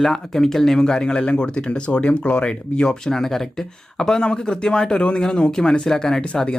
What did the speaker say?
എല്ലാ കെമിക്കൽ നെയിമും കാര്യങ്ങളെല്ലാം കൊടുത്തിട്ടുണ്ട്. Sodium chloride B ഓപ്ഷനാണ് കറക്റ്റ്. അപ്പോൾ അത് നമുക്ക് കൃത്യമായിട്ട് ഓരോന്നിങ്ങനെ നോക്കി മനസ്സിലാക്കാനായിട്ട് സാധിക്കും.